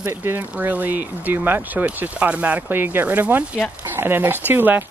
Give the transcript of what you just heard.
That didn't really do much, so it's just automatically get rid of one. Yeah. And then there's two left.